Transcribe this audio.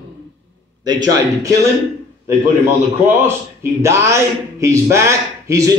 They tried to kill him. They put him on the cross. He died. He's back. He's in